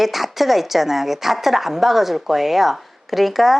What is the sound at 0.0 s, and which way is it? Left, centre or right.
A woman's voice, centre.